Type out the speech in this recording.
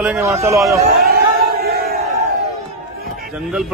चलेंगे वहां, चलो आ जाओ। जंगल।